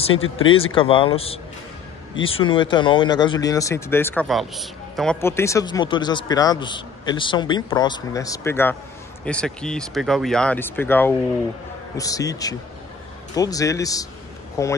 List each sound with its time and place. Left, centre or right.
0.1 s speech: left
0.6 s speech: centre